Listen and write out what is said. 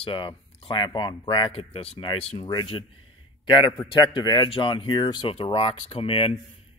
Clamp-on bracket that's nice and rigid. Got a protective edge on here, so if the rocks come in,